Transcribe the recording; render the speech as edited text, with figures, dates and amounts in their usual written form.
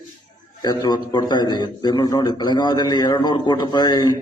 ಹೆಚ್ಚು ಒತ್ತು ಕೊಡ್ತಾ ಇದ್ದೀವಿ. ಬೆಂಗಳೂರು ನೋಡಿ, ಬೆಳಗಾವಿಯಲ್ಲಿ 200 ಕೋಟಿ ರೂಪಾಯಿ.